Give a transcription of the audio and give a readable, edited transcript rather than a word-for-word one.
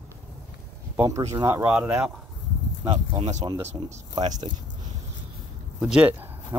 Bumpers are not rotted out. Not on this one. This one's plastic. Legit.